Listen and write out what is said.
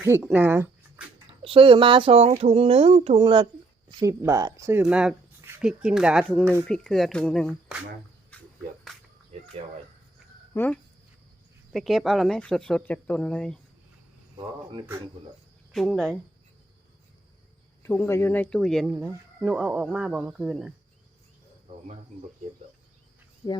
พริกนะ ซื้อมาสองถุงหนึ่ง ถุงละ 10 บาท ซื้อมาพริกจินดาถุงหนึ่ง พริกเกลือถุงหนึ่ง มา เก็บเฮ็ดแจ่วไว้ ไปเก็บเอาละไหม สดๆ จากต้นเลย บ่ ในถุงพุ่นละ ถุงใด ถุงก็อยู่ในตู้เย็นเลย หนูเอาออกมาบ่เมื่อคืนน่ะ ออกมา มันบ่เก็บดอก ยั